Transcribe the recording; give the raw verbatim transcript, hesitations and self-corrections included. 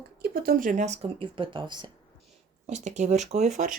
І потім вже м'яском і впитався. Ось такий вершковий фарш.